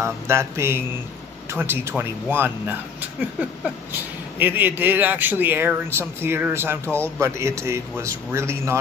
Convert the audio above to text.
That being 2021. It did actually air in some theaters, I'm told, but it was really not